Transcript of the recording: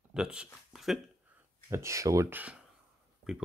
That's it. Let's show it. People.